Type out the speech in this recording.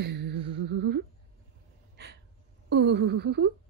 Ooh.